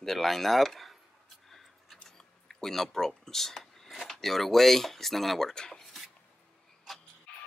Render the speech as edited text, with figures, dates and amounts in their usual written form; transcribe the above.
They line up with no problems. The other way, it's not gonna work.